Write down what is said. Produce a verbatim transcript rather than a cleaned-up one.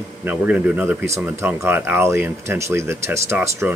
Now we're going to do another piece on the Tongkat Ali and potentially the testosterone.